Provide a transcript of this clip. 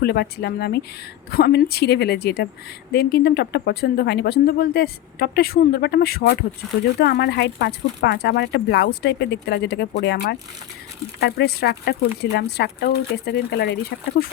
খুলে পাচ্ছিলাম না আমি, তো আমি ছিঁড়ে ফেলেছি এটা। দেন কিন্তু আমার টপটা পছন্দ হয়নি। পছন্দ বলতে টপটা সুন্দর, বাট আমার শর্ট হচ্ছে। তো যেহেতু আমার হাইট 5 ফুট 5, আমার একটা ব্লাউজ টাইপের দেখতে লাগছে এটাকে পরে আমার। তারপরে শ্রাগটা খুলছিলাম, শ্রাগটাও পেস্তা গ্রিন কালারেরই, শ্রাগটা খুব।